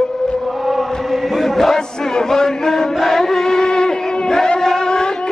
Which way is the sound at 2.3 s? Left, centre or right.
Centre.